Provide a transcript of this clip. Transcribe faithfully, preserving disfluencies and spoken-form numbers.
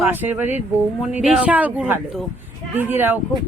পাশের বাড়ির বৌমনিরাও বিশাল গুরুত্ব। দিদিরাও খুব।